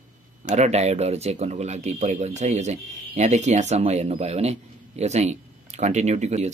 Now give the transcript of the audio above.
र डायोडहरू चेक गर्नुको लागि प्रयोग गरिन्छ। यो चाहिँ यहाँदेखि यहाँसम्म हेर्नुभयो भने यो चाहिँ कन्टिन्युटीको, यो।